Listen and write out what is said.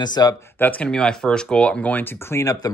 This up. That's going to be my first goal. I'm going to clean up the